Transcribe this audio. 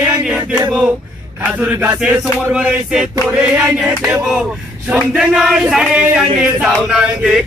আনে দেব, খাজুর গাছে সমর বাড়াইছে তোরে আনে দেব, সন্ধে নাই ছাড়ে আনে যাও না।